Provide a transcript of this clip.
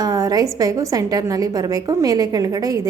Rice bag ಸೆಂಟರ್ನಲ್ಲಿ ಬರಬೇಕು, ಮೇಲೆ ಕೆಳಗಡೆ ಇದೆ.